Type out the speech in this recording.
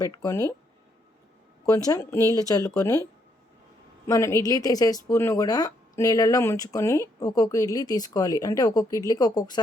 పెట్టుకొని కొంచెం నీళ్ళు చల్లుకొని మనం ఇడ్లీ తీసే స్పూన్ను కూడా నీళ్ళల్లో ముంచుకొని ఒక్కొక్క ఇడ్లీ తీసుకోవాలి. అంటే ఒక్కొక్క ఇడ్లీకి ఒక్కొక్కసారి.